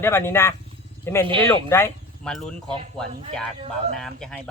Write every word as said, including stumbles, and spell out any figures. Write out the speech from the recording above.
ได้บัดนี้นะจะแม่นอยู่ได้หลุมได้ มาลุ้นของขวัญจากบ่าวน้ำจะให้